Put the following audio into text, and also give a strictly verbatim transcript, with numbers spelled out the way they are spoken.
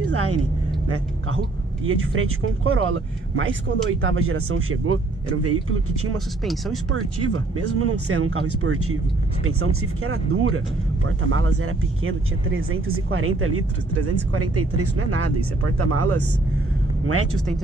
Design, né? O carro ia de frente com o Corolla, mas quando a oitava geração chegou, era um veículo que tinha uma suspensão esportiva, mesmo não sendo um carro esportivo. A suspensão do Civic era dura, o porta-malas era pequeno, tinha trezentos e quarenta litros, trezentos e quarenta e três, isso não é nada, isso é porta-malas, um Etios tem.